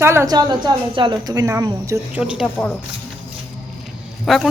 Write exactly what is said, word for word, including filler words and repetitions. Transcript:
চলো চলো চলো চলো, তুমি নামো, চটিটা পরো। ও এখন।